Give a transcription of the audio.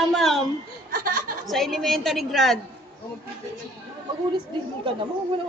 Ma'am. Sa elementary grad. Magulis din ka naman. Wala.